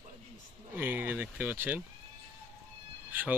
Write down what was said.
এই যে দেখতে পাচ্ছেন।